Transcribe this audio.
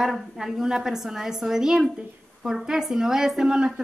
A alguna persona desobediente. ¿Por qué? Si no obedecemos a nuestros